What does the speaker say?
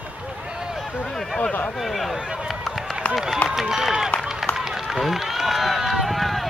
13. Oh, the other. There's two things, eh? Hey?